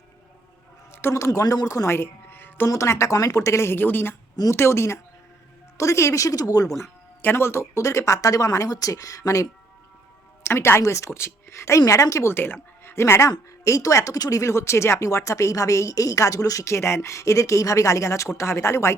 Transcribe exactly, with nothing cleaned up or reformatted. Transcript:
তোর মতন গণ্ডমূর্খ নয় রে। তোর মতন একটা কমেন্ট পড়তে গেলে হেগেও দিই না, মুতেও দিই না। তোদেরকে এর বেশি কিছু বলবো না। কেন বলতো? তোদেরকে পাত্তা দেওয়া মানে হচ্ছে মানে আমি টাইম ওয়েস্ট করছি। তাই ম্যাডামকে বলতে এলাম যে ম্যাডাম, এই তো এত কিছু রিভিল হচ্ছে যে আপনি হোয়াটসঅ্যাপে এইভাবে এই এই কাজগুলো শিখিয়ে দেন, এদেরকে এইভাবে গালিগালাজ করতে হবে, তাহলে হোয়াইট।